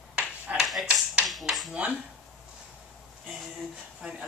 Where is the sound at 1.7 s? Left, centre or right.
Right.